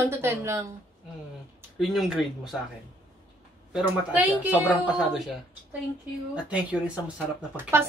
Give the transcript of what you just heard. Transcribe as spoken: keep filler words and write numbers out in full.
one to ten lang. Mm. Yun yung grade mo sa akin. Pero mataas siya. Thank you. Sobrang pasado siya. Thank you. At thank you rin sa masarap na pagkain.